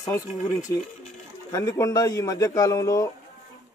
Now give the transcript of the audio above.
సంస్కృతి గురించి కందికొండ ఈ మధ్యకాలంలో.